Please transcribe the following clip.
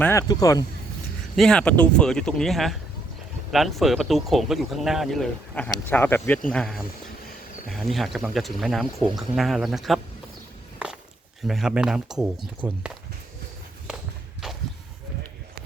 มากทุกคน นี่ฮะประตูเฝออยู่ตรงนี้ฮะ ร้านเฝอประตูโขงก็อยู่ข้างหน้านี้เลย อาหารเช้าแบบเวียดนาม นะฮะนี่ฮะกำลังจะถึงแม่น้ำโขงข้างหน้าแล้วนะครับ เห็นไหมครับแม่น้ำโขงทุกคน